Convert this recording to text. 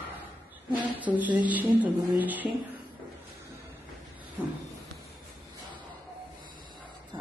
Tudo direitinho, tudo bonitinho.